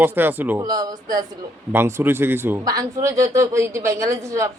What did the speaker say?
অবস্থায় আছিল? খোলা অবস্থায় আছিল। ভাঙচুর হয়েছে কিছু? ভাঙচুর হয়েছে তো, এই যে ভেঙে সব।